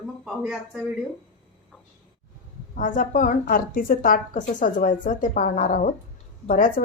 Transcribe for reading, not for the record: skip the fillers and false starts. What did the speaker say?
मग पाहूया आजचा व्हिडिओ. आज आपण आरतीचं ताट कसं सजवायचं ते पाहणार आहोत. बऱ्याच.